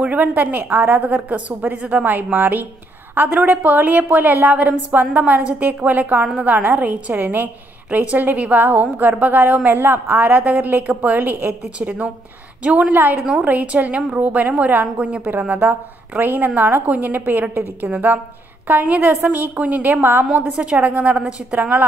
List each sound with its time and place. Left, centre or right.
0.0 s a woman's voice: right
13.2 s speech: centre
13.5 s a woman's voice: right
16.2 s a woman's voice: right
21.2 s speech: centre
21.5 s a woman's voice: right